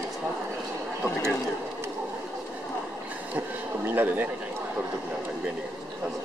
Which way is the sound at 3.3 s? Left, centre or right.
Right.